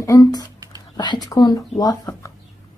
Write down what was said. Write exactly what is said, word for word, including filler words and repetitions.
أنت راح تكون واثق.